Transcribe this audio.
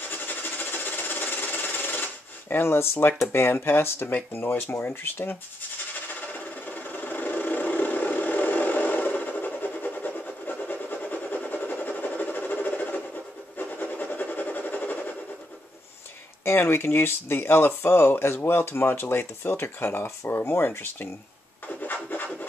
And let's select a bandpass to make the noise more interesting. And we can use the LFO as well to modulate the filter cutoff for a more interesting.